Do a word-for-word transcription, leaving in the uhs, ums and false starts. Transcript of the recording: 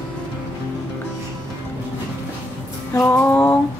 형.